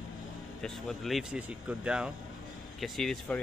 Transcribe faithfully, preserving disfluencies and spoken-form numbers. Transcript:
That's what the leaves is. It go down. You can see this very.